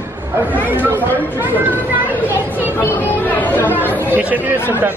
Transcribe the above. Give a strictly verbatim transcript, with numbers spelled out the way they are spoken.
Geçebilirsin tatlım.